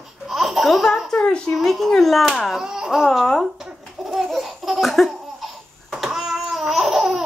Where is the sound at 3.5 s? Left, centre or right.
Centre.